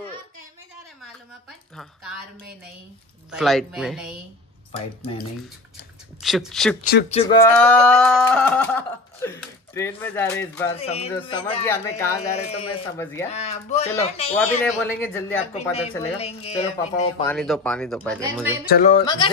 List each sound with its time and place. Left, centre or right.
3.3 s speech: centre
6.2 s speech: centre
6.8 s speech: left; by 10.7 s centre
10.8 s speech: centre
13.3 s speech: centre
14.3 s speech: centre
16.2 s speech: centre
17.3 s speech: centre
18.7 s speech: left